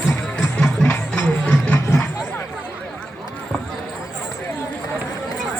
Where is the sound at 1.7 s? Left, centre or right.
Left.